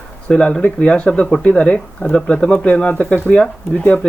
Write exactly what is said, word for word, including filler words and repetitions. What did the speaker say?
So ಇಲ್ಲಿ already ಕ್ರಿಯಾಶಬ್ದ ಕೊಟ್ಟಿದ್ದಾರೆ. ಅದರ ಪ್ರಥಮ ಪ್ರೇರಣಾರ್ಥಕ ಕ್ರಿಯಾ, ದ್ವಿತೀಯ.